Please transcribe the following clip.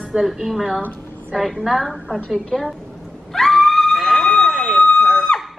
Del email right now, para chequear. Okay.